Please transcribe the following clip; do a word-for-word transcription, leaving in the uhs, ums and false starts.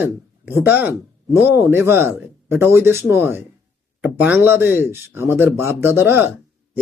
Bhutan? No, never, এটা ওই দেশ নয়, এটা বাংলাদেশ। আমাদের বাপ দাদারা।